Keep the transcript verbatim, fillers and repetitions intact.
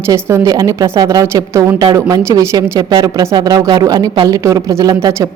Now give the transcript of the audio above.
చేస్తుంది అని ప్రసాదరావు చెప్తూ ఉంటాడు. మంచి విషయం చెప్పారు ప్రసాదరావు గారు అని పల్లెటూరు ప్రజలంతా చెప్తూ.